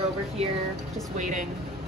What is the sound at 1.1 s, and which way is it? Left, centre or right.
Speech, right.